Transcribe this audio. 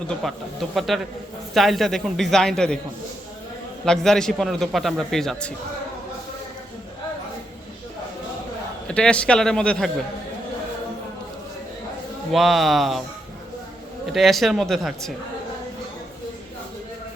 দোপাট্টা, দোপাট্টার স্টাইলটা দেখুন, ডিজাইনটা দেখুন, লাক্সারি শিফনের দোপাট্টা আমরা পেয়ে যাচ্ছি। এটা অ্যাশ কালারের মধ্যে থাকবে। ওয়াও, এটা অ্যাশের মধ্যে থাকছে।